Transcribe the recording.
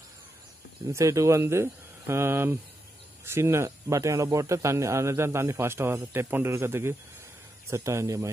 இந்த சைட்டுக்கு வந்து சின்ன பட்டையோட போட்டு தண்ணி, அதுதான் தண்ணி ஃபாஸ்ட்டாக வர டெப் கொண்டு இருக்கிறதுக்கு செட் ஆக வேண்டிய மாதிரி.